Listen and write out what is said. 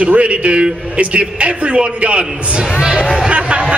Should really do is give everyone guns.